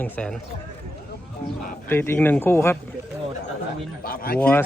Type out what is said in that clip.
100,000ติดอีกหนึ่งคู่ครับ วัว